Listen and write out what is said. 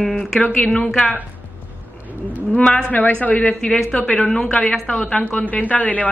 Creo que nunca más me vais a oír decir esto, pero nunca había estado tan contenta de levantarme.